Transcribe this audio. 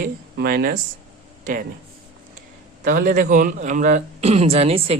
Minus tan A. তাহলে দেখুন, আমরা জানি।